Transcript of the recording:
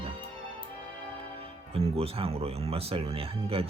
권고사항으로 역마살론의 한 가지.